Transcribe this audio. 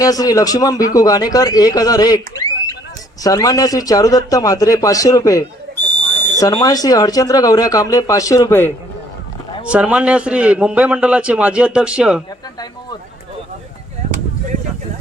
श्री लक्ष्मण भिकू गाणेकर 1001. सन्मान्य श्री चारुदत्त म्हात्रे 500 रुपये. सन्मान श्री हरचंद्र गौऱ्या कांबळे 500 रुपये. सन्मान्य श्री मुंबई मंडळाचे माजी अध्यक्ष.